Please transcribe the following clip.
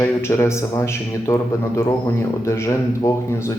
Череси ваші, ні торби на дорогу, ні одежин двох, ні взуття.